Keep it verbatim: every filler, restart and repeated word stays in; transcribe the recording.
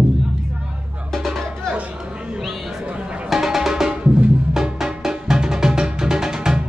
Três, quatro.